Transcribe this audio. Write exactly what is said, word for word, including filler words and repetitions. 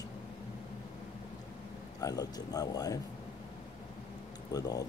I looked at my wife with all